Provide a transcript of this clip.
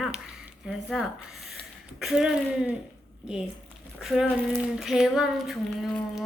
그래서 그런 대왕 종류.